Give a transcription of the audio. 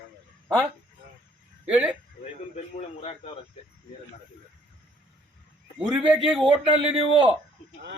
ಹಾ, ಹೇಳಿ. ಮುರಿಬೇಕೀಗ ಓಟ್ನಲ್ಲಿ ನೀವು.